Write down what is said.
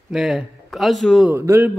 네, 아주 넓은.